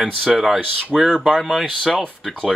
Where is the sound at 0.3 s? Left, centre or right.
Centre.